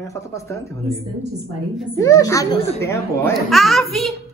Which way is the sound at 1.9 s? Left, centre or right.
Centre.